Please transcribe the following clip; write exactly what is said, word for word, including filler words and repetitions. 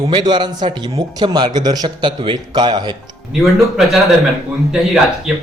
उमेदवारांसाठी मुख्य मार्गदर्शक तत्त्वे काय आहेत? निवडणूक प्रचारादरम्यान कोणत्याही राजकीय.